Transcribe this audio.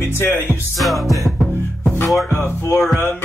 Me tell you something. For a